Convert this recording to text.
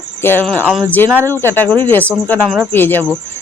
General ক্যাটাগরির ration card আমরা পেয়ে যাব।